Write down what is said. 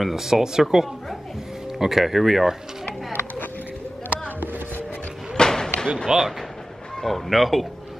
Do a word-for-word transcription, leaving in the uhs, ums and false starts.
In the salt circle? Okay, here we are. Good luck. Oh no.